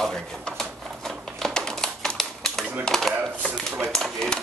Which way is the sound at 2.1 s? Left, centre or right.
Centre.